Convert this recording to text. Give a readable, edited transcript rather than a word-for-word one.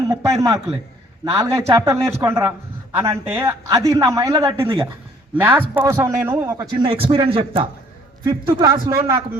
35 మార్కులే, 4-5 చాప్టర్లు నేర్చుకోండిరా అని అంటే అది నా మైండ్లో తట్టింది. ఇక మ్యాథ్స్ కోసం నేను ఒక చిన్న ఎక్స్పీరియన్స్ చెప్తా. 5th క్లాస్లో నాకు.